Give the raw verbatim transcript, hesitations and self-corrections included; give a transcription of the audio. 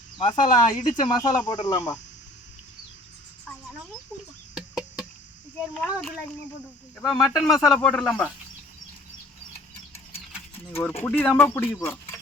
மசாலா இடிச்ச மசாலா போட்டுடலாம்பா. எனக்கும் கொடுப்பா. சரி, மிளகாத்தூள் அதிகமாக போட்டு விட்டு. எப்பா மட்டன் மசாலா போட்டுடலாம்பா. இன்னைக்கு ஒரு புடி தான்பா பிடிக்க போகிறோம்.